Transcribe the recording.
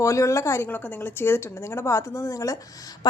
പോലെയുള്ള കാര്യങ്ങളൊക്കെ നിങ്ങൾ ചെയ്തിട്ടുണ്ട്. നിങ്ങളുടെ ഭാഗത്തു നിന്ന് നിങ്ങൾ